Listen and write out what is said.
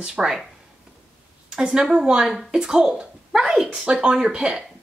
Spray is number one, it's cold. Right. Like on your pit.